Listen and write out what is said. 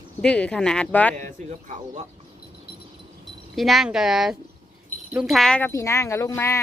ดื้อขนาดบอส ซื้อกับเขาวบ่ พี่นางกับ ลุงท้ากับพี่นางก็ลงมา